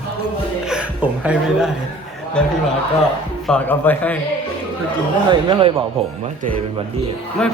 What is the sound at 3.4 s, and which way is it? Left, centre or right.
Speech, centre.